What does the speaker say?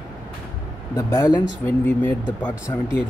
The balance when we made the part 78